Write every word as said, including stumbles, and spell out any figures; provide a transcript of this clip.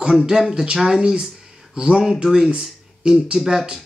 Condemn the Chinese wrongdoings in Tibet.